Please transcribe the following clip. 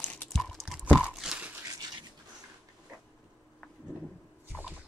(no speech)